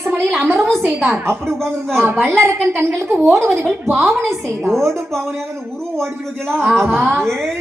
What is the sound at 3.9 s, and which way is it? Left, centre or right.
Speech, centre.